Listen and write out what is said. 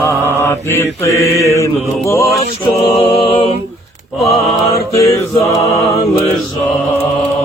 А під тим дубочком партизан лежав.